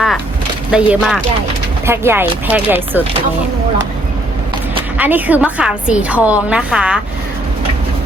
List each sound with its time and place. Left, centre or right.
0.7 s a woman's voice: centre
4.9 s a woman's voice: centre